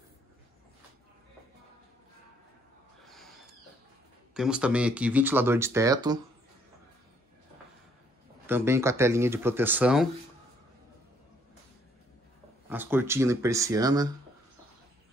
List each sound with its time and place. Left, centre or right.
4.3 s speech: centre
8.5 s speech: centre
12.6 s speech: centre